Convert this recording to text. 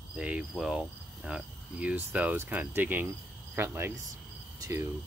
They will use those kind of digging front legs to